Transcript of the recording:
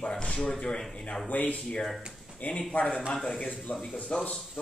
But I'm sure in our way here, any part of the mantle that gets blown, because those